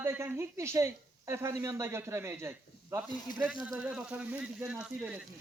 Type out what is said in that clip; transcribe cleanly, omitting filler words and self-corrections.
Hiçbir şey efendim yanında götüremeyecek. Rabbim ibret nazarıyla bakabilmeyi bize nasip eylesin.